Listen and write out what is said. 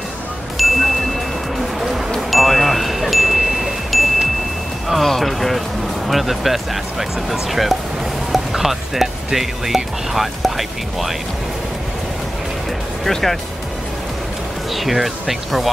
Oh yeah. Oh, so good. One of the best aspects of this trip. Constant, daily, hot piping wine. Cheers, guys. Cheers. Thanks for watching.